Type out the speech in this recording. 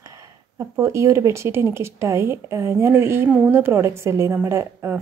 അപ്പോൾ ഈ ഒരു ബെഡ്ഷീറ്റ് എനിക്കിഷ്ടമായി. ഞാൻ ഈ 3 പ്രോഡക്റ്റ്സ് ഇല്ലേ നമ്മുടെ.